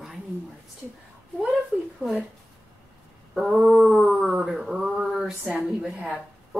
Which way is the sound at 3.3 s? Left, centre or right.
Centre.